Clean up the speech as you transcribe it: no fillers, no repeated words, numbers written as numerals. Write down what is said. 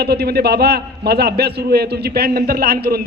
ती म्हणते, बाबा, माझा अभ्यास सुरू आहे, तुमची पॅन्ट नंतर लहान करून.